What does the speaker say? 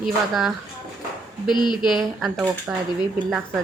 ಇವಾಗ ಬಿಲ್ಗೆ ಅಂತ ಹೋಗ್ತಾ ಇದ್ದೀವಿ, ಬಿಲ್ ಹಾಕ್ಸೋದಕ್ಕೆ.